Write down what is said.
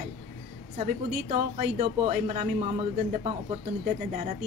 Sabi po dito, kayo daw po ay maraming mga magaganda pang oportunidad na darating.